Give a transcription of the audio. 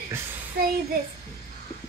Say this.